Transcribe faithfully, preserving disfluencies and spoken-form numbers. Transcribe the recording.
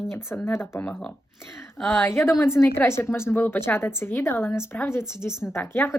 Мені це не допомогло. Я думаю, це найкраще, як можна було почати це відео, але насправді це дійсно так. Я.